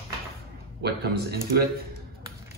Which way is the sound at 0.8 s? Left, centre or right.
Right.